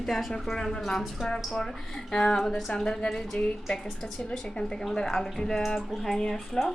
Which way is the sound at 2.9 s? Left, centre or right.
Left.